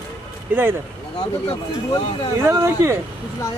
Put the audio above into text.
इधर इधर इधर देखिए।